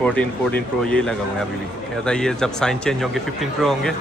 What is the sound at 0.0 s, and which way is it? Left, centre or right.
Speech, centre.